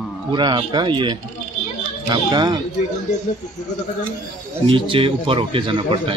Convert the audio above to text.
पूरा आपका ये आपका नीचे ऊपर होके जाना पड़ता है।